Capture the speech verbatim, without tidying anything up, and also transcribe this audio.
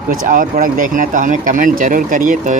कुछ और प्रोडक्ट देखना है तो हमें कमेंट ज़रूर करिए। तो।